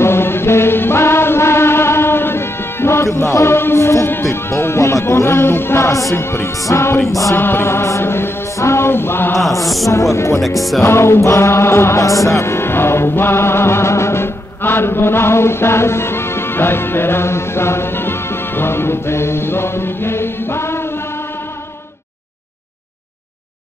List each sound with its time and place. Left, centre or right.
0.0 s music: left
6.1 s music: left
6.5 s speech: left
7.3 s mantra: left
8.5 s a sound: left
9.8 s speech: left
10.8 s music: left
12.1 s music: left